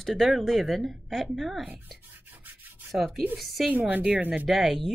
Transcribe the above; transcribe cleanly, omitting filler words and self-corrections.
Of their living at night. So if you've seen one during the day,